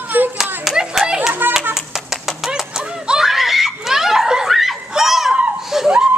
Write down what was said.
Oh my God. Quickly!